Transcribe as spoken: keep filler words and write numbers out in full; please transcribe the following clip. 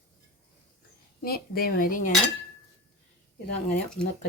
ഇനി ഇതേമാതിരി ഞാൻ ഇതങ്ങനെ ഒന്ന്.